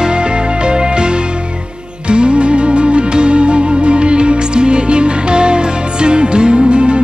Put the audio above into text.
Du liegst mir im Herzen, du.